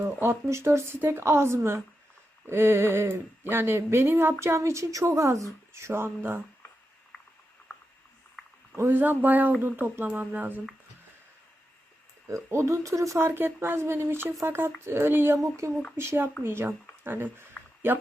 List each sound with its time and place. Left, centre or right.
0.0 s speech: right
8.7 s speech: right
12.3 s speech: right
13.1 s speech: right
15.4 s speech: right
16.0 s speech: right